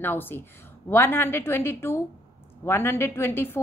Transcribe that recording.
Now see, 122, 124.